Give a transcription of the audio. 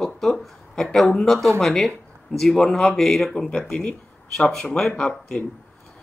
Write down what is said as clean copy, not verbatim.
করতো, একটা উন্নত মানের জীবন হবে, এরকমটা তিনি সবসময় ভাবতেন।